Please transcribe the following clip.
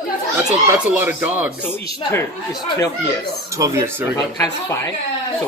That's a lot of dogs. So each term is 12 years. 12 years, there we go. Times 5, so.